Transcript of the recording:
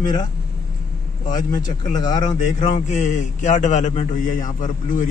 मेरा। तो आज मैं चक्कर लगा रहा हूँ, देख रहा हूँ कि क्या डेवलपमेंट हुई है यहाँ पर ब्लू।